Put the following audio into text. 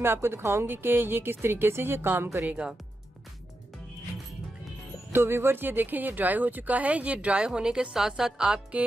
मैं आपको दिखाऊंगी कि ये किस तरीके से ये काम करेगा। तो व्यूअर्स ये देखें, ये ड्राई हो चुका है। ये ड्राई होने के साथ साथ आपके